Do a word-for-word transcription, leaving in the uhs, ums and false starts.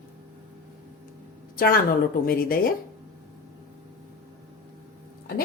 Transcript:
ચણાનો લોટ ઉમેરી દઈએ. અને